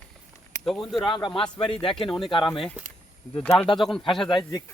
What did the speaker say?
তো বন্ধুরা আমরা মাছ মারি দেখেন অনেক আরামে, কিন্তু জালটা যখন ফেসে যায় যে।